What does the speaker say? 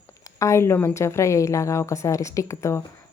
ఆయిల్లో మంచిగా ఫ్రై అయ్యేలాగా ఒకసారి స్టిక్తో.